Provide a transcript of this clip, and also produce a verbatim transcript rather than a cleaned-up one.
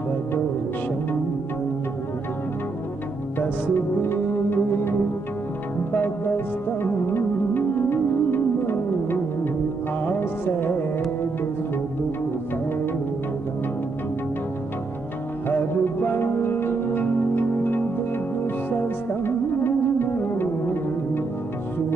بدخشم تسبیح بدستم آسیل سبک سیرم، هر بند گسستم.